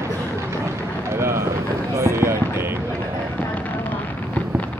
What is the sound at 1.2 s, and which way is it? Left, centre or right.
Run, right.